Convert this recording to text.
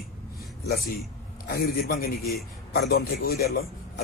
Lasi ahirjir abang ke neke pardon thek-o-edetlo.